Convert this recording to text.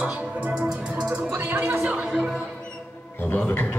ここでやりましょう。 Avada.